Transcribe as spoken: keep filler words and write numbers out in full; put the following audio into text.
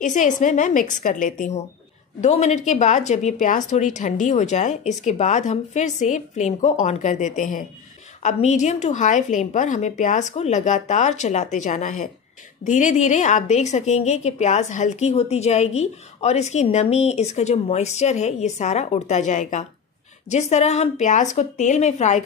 इसे इसमें मैं मिक्स कर लेती हूँ। दो मिनट के बाद जब ये प्याज थोड़ी ठंडी हो जाए, इसके बाद हम फिर से फ्लेम को ऑन कर देते हैं। अब medium to high flame पर हमें प्याज को लगातार चलाते जाना है। धीरे धीरे आप देख सकेंगे कि प्याज हल्की होती जाएगी और इसकी नमी, इसका जो मॉइस्चर है, ये सारा उड़ता जाएगा। जिस तरह हम प्याज को तेल में फ्राई